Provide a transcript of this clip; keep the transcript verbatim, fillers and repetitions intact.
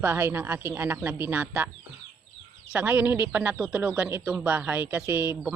Bahay ng aking anak na binata. Sa ngayon, hindi pa natutulugan itong bahay kasi.